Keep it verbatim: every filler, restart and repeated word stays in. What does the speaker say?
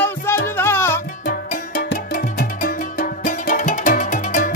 وسجدها.